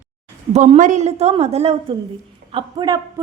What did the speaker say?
బొమ్మరిల్లుతో మొదలవుతుంది. అప్పుడప్పుడు.